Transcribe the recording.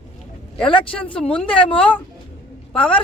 Elections ముందేమో power.